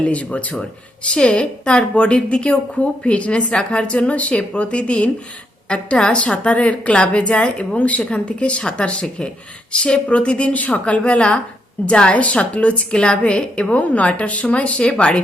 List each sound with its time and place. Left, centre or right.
0.0 s a woman's voice: left